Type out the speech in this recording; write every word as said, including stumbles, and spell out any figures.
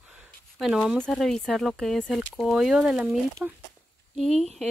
Bueno, vamos a revisar lo que es el collo de la milpa y